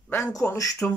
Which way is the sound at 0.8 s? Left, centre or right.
Centre.